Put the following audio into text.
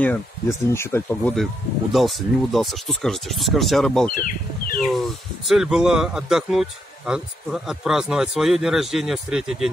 Если не считать погоды, удался, не удался. Что скажете? Что скажете о рыбалке? Цель была отдохнуть, отпраздновать свое день рождения, встретить день.